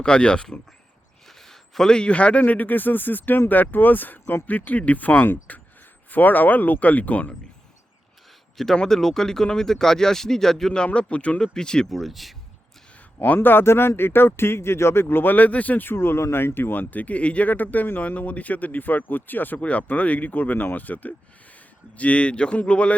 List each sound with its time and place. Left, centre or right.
0.0 s speech: centre
1.4 s a man's voice: centre; by 2.4 s left
2.4 s speech: left
8.5 s speech: centre
10.8 s speech: left
11.5 s speech: centre
11.9 s speech: centre
13.2 s speech: left
15.0 s speech: left
15.9 s speech: left
19.5 s speech: left